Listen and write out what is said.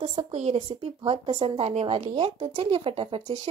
तो सबको ये रेसिपी बहुत पसंद आने वाली है। तो चलिए फटाफट से।